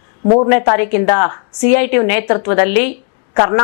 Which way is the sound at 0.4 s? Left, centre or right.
Left.